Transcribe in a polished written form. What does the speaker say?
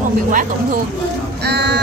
Không bị quá tổn thương.